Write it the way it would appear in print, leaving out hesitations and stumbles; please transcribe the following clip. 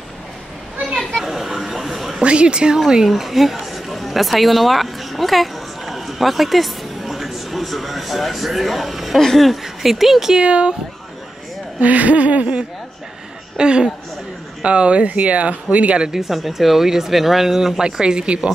What are you doing? That's how you want to walk? Okay. Walk like this. Say thank you. Oh, yeah. We got to do something to it. We just been running like crazy people.